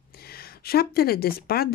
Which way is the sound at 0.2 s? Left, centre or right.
Left.